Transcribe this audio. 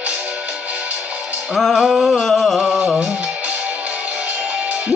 Ah.